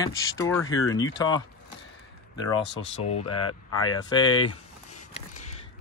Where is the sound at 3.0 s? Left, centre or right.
Centre.